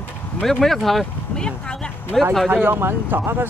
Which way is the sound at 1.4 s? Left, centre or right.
Centre.